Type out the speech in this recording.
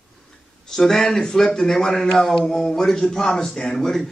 So then it flipped and they wanted to know, well, what did you promise, Dan?